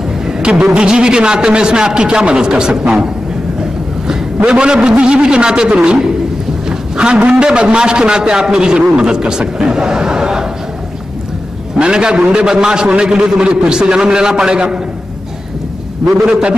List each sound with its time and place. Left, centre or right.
0.4 s a sound: right
0.7 s a man's voice: right
4.5 s a man's voice: centre
6.7 s a man's voice: right
11.8 s a man's voice: centre
16.1 s a man's voice: right